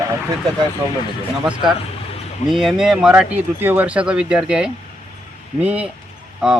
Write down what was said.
हॉस्टेलचा काय प्रॉब्लेम होतो? नमस्कार, मी MA Marathi द्वितीय वर्षाचा विद्यार्थी आहे. मी.